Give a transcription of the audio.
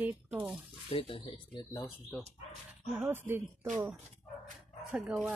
Dito. Straight ang straight laos dito. Lahos dito. Sa gawa.